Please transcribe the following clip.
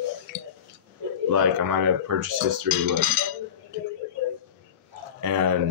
Like I might have purchase history, look. And